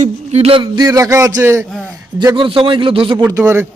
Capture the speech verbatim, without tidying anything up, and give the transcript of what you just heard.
Pillar দিয়ে রাখা আছে, যে কোনো সময় এগুলো ধসে পড়তে পারে।